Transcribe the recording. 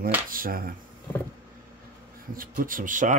Let's put some solder.